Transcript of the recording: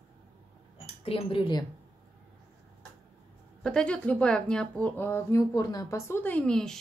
крем-брюле. Подойдет любая огнеупорная посуда, имеющая